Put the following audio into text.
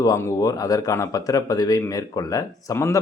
வாங்குவோர் அதற்கான பத்திரப்பதிவை மேற்கொள்ள சம்பந்த.